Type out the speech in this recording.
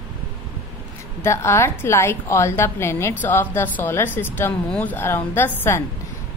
The earth, like all the planets of the solar system, moves around the sun.